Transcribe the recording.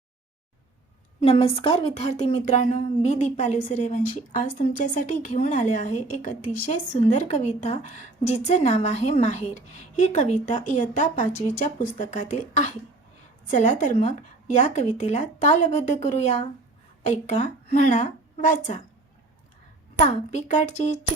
नमस्कार विद्यार्थी मित्रांनो, मी दीपाली सूर्यवंशी आज तुमच्यासाठी घेऊन आले आहे एक अतिशय सुंदर कविता, जिचं नाव आहे माहेर. ही कविता इयत्ता पाचवीच्या पुस्तकातील आहे. चला तर मग या कवितेला तालबद्ध करूया. ऐका, म्हणा, वाचा. तापीकाठची.